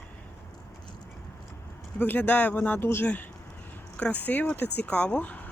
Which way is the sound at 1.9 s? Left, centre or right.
Left.